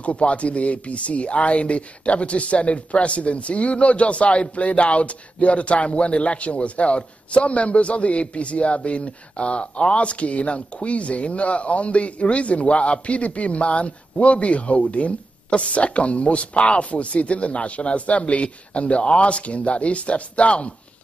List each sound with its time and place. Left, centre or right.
0.0 s a man's voice: left